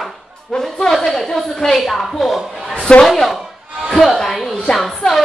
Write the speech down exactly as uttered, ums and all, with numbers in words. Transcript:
我们做这个就是可以打破所有刻板印象。社。